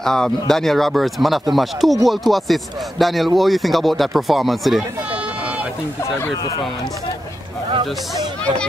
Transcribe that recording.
Daniel Roberts, man of the match, 2 goals, 2 assists. Daniel, what do you think about that performance today? I think it's a great performance. I just have to